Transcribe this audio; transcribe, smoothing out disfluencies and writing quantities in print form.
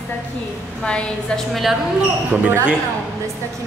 Daqui, mas acho melhor um dourado Combina aqui? Não, desse daqui.